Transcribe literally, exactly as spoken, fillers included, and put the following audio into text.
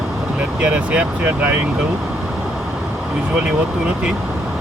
એટલે અત્યારે સેફ છે ડ્રાઇવિંગ કરવું. યુઝ્યુઅલી હોતું નથી.